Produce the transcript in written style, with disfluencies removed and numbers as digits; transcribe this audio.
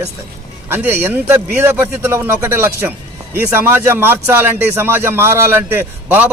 చేస్తాయి. అంతే, ఎంత బీద పరిస్థితుల్లో ఉన్న ఒకటే లక్ష్యం, ఈ సమాజం మార్చాలంటే, ఈ సమాజం మారాలంటే బాబా.